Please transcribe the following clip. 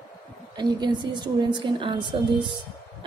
And you can see students can answer this.